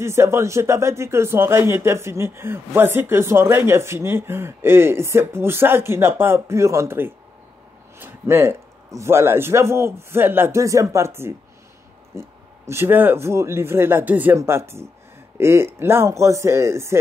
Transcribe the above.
Servante, je t'avais dit que son règne était fini. Voici que son règne est fini. Et c'est pour ça qu'il n'a pas pu rentrer. Mais voilà, je vais vous faire la deuxième partie. Je vais vous livrer la deuxième partie. Et là encore, c'est